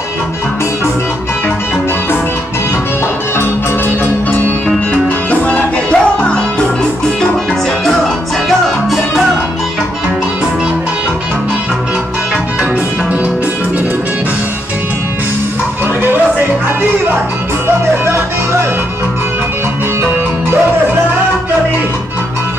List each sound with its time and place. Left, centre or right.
5.3 s music: left
8.5 s music: centre
17.6 s music: right